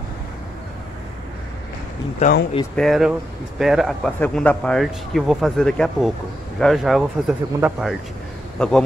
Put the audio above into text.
Então, espera a segunda parte que eu vou fazer daqui a pouco. Já já eu vou fazer a segunda parte. Só vou.